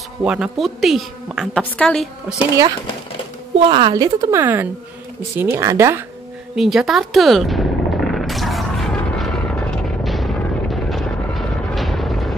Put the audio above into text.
Warna putih, mantap sekali. Terus ini ya. Wah, lihat teman-teman. Di sini ada Ninja Turtle.